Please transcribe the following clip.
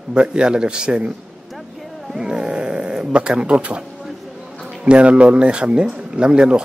Ba Yàlla def seen bakkan rot fa. Nee na loolu nañ xam ne lam leen wax.